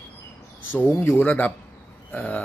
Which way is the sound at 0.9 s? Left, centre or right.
Left.